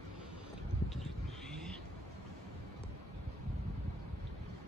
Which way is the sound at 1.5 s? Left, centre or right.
Centre.